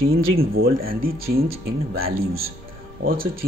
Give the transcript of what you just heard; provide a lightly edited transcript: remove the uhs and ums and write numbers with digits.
Changing world and the change in values. Also.